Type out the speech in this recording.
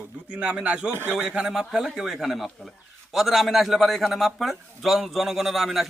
দু তিন আমিন আসো, কেউ এখানে মাপ ফেলে, কেউ এখানে মাপ ফেলে। ওদের আমিন আসলে পারে এখানে মাপ ফেলে, জনগণের আমিন আসলে।